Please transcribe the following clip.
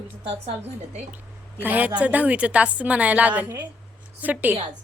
तास चालू झालं ते. काय दहावीचं तास म्हणायला लागल. आहे सुट्टी. आज.